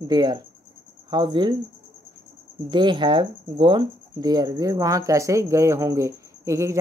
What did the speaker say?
there, how will they have gone there, वे वहाँ कैसे गए होंगे। एक।